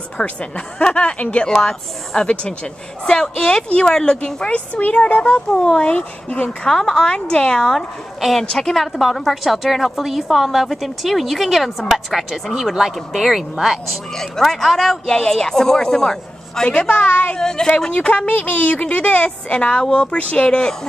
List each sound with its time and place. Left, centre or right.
0.2 s a woman's voice: left
1.6 s a woman's voice: centre
4.5 s a woman's voice: left
6.6 s a woman's voice: centre
8.2 s a woman's voice: centre
14.1 s a woman's voice: centre
15.0 s speech: centre
16.6 s a woman's voice: left
17.4 s speech: centre
17.9 s a woman's voice: left